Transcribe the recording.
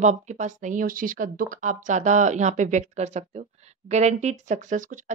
आपके पास नहीं है उस चीज़ का दुख आप ज़्यादा यहाँ पे व्यक्त कर सकते हो। गारंटीड सक्सेस, कुछ।